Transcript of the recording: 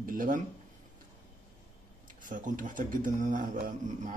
باللبن، فكنت محتاج جدا ان أنا ابقى.